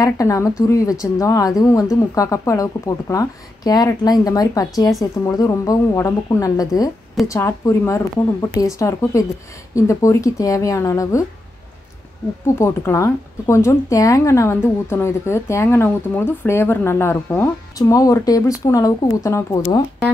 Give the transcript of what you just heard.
கேரட்டை நாம் துருவி வச்சுருந்தோம், அதுவும் வந்து 3/4 கப்பு அளவுக்கு போட்டுக்கலாம். கேரட்லாம் இந்த மாதிரி பச்சையாக சேர்த்தும் பொழுது ரொம்பவும் உடம்புக்கும் நல்லது. இது சாட் பொரி மாதிரி இருக்கும், ரொம்ப டேஸ்ட்டாக இருக்கும். இப்போ இந்த பொரிக்கு தேவையான அளவு உப்பு போட்டுக்கலாம். கொஞ்சம் தேங்காய் எண்ணெய் வந்து ஊற்றணும். இதுக்கு தேங்காய் எண்ணெய் ஊற்றும் பொழுது ஃப்ளேவர் நல்லாயிருக்கும். சும்மா ஒரு டேபிள் ஸ்பூன் அளவுக்கு ஊற்றினா போதும்.